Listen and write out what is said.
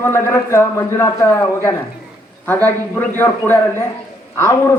ನಗರಕ್ಕ ಮಂಜುನಾಥ ಹೋಗ್ಯಾನ. ಹಾಗಾಗಿ ಇಬ್ರು ದೇವ್ರು ಕೂಡ್ಯಾರಲ್ಲಿ. ಆ ಊರು.